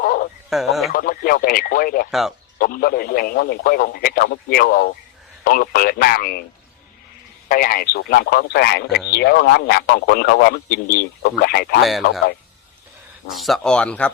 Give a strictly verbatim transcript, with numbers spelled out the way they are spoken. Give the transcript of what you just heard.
ผมเป็นคนมาเกี่ยวไปให้ควายเด้อ ครับ ผมบ่ได้เลี้ยงงัวเลี้ยงควายผมให้เจ้ามาเกี่ยวเอา ผมก็เปิดน้ำใส่ให้สูบน้ำคลองใส่ให้มันก็เขียวงามหยาบป้องคนเขาว่ามันกินดี ผมก็ให้ทานเขาไป สะอ่อนครับ